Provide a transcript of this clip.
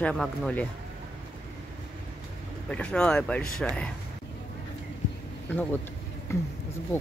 Магнолия. Большая-большая. Ну вот сбоку.